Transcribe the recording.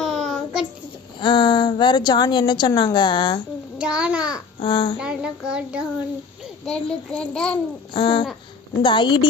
கடிச்சது. வேற ஜான் என்ன சொன்னாங்க? ஜானா. இந்த ஐடி.